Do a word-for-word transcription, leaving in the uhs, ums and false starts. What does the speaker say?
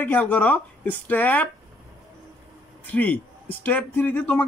খেয়াল করো, step three, step থ্রিতে তোমাকে।